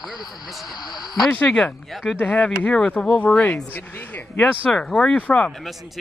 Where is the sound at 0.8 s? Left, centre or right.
Left.